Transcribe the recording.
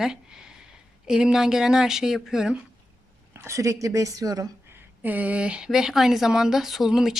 Elimden gelen her şeyi yapıyorum. Sürekli besliyorum. Ve aynı zamanda solunum için.